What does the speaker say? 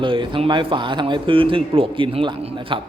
เลยทั้งไม้ฝาทั้งไม้พื้นซึ่งปลวกกินทั้งหลังนะครับ